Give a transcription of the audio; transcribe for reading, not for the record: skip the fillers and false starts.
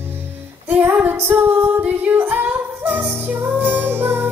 They haven't told you I've lost your mind.